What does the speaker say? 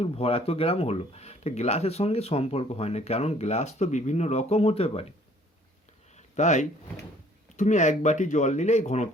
ভর এত গ্রাম হলো। তো গ্লাসের সঙ্গে সম্পর্ক হয় না, কারণ গ্লাস তো বিভিন্ন রকম হতে পারে। তাই তুমি এক বাটি জল নিলেই ঘনত্ব।